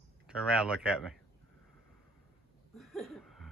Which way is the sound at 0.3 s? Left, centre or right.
Centre.